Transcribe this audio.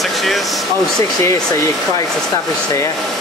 6 years. Oh, 6 years, so you're quite established here.